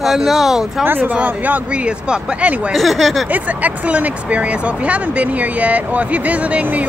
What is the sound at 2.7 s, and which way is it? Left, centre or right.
Laughter, centre.